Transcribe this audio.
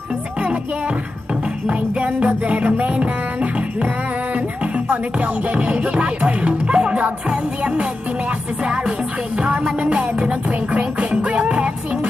새끈하게 마인드도 대담해. 난 오늘 좀 되는 것 같아. 더 트렌디한 느낌의 액세서리. 걸맞는 애들은 twinkling 내 옆에 친구.